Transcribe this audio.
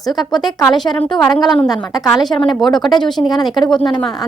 కాకపోతే కాళేశ్వరం టు వరంగల్ అని ఉందన్నమాట. కాళేశ్వరం అనే బోర్డు ఒకటే చూసింది కానీ అది ఎక్కడికి పోతుందని.